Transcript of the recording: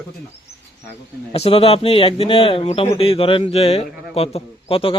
আচ্ছা দাদা, আপনি একদিনে মোটামুটি ধরেন যে কত কত?